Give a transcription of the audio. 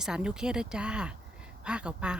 สานยูเคเด้อจ้า พาเข้าป่า